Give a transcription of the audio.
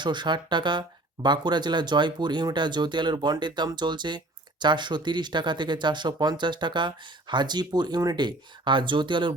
460 টাকা। বাঁকুড়া জেলার জয়পুর ইউনিটে জ্যোতি আলুর বন্ডের দাম চলছে 430 টাকা থেকে 450 টাকা। হাজিপুর ইউনিটে আর জ্যোতি আলুর।